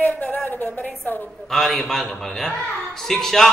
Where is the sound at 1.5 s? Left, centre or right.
Centre.